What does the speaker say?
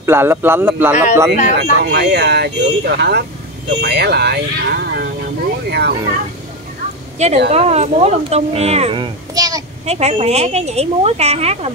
Là lấp lánh lấp lánh lấp lánh. Là con phải dưỡng cho hết, cho khỏe lại hả, múa nghe không? Chứ đừng có múa lung tung nha. Thấy khỏe khỏe cái nhảy múa ca hát là.